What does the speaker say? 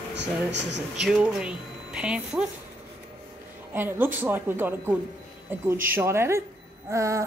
So this is a jewellery pamphlet, and it looks like we've got a good shot at it.